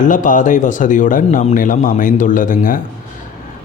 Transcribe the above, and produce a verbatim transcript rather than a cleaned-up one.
நல்ல பாதை வசதியுடன் நம் நிலம் அமைந்துள்ளதுங்க.